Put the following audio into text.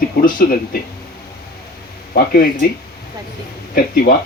పొడుస్తుంది అంతే. వాక్యం ఏంటిది? కత్తి. వాక్యం.